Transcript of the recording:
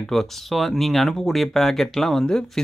Networks. So நீங்கள் அனுப்பக்கூடிய பேக்கெட்லாம் வந்து.